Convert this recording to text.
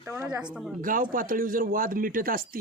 मिटवणं जास्त महत्त्वाचं. गाव पातळीवर जर वाद मिटत असतील.